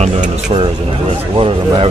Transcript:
Thunder and the Spurs in the West. What are the Mavericks?